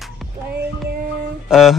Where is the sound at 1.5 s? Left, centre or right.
Centre.